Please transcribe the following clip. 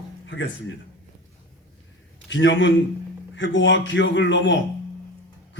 하겠습니다. 기념은 회고와 기억을 넘어.